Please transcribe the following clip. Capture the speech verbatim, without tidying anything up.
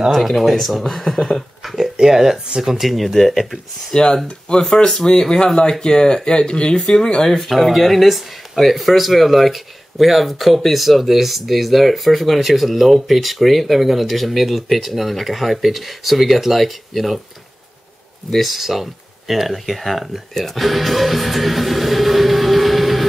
Taking away some. Yeah, yeah, let's continue the epics. Yeah, well, first we, we have like, uh, yeah, are you filming? Are you, are you getting this? Okay, first we have like, we have copies of this, these there. First we're gonna choose a low pitch scream, then we're gonna do a middle pitch, and then like a high pitch. So we get like, you know, this sound. Yeah, like a hand. Yeah.